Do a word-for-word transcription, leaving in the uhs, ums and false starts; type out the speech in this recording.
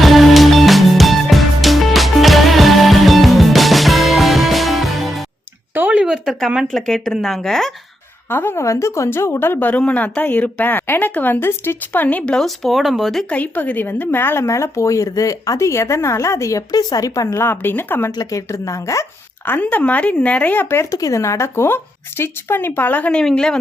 தோழி ஒருத்தர் கமெண்ட்ல கேட்டிருந்தாங்க, அவங்க வந்து கொஞ்சம் உடல் பருமனாக தான் இருப்பேன், எனக்கு வந்து ஸ்டிச் பண்ணி ப்ளவுஸ் போடும்போது கைப்பகுதி வந்து மேலே மேலே போயிடுது, அது எதனால், அதை எப்படி சரி பண்ணலாம் அப்படின்னு கமெண்ட்ல கேட்டிருந்தாங்க. அந்த மாதிரி நிறைய பேர்த்துக்கு இது நடக்கும். ஸ்டிச் பண்ணி பழகுனவங்களே.